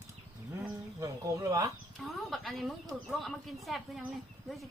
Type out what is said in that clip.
หนังกลมเลยวะ อ๋อ บักอันนี้มึงผึกลงเอามากินแซ่บคือหยังนี่ หรือสิ